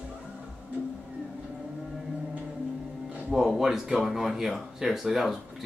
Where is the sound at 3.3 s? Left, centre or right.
Centre.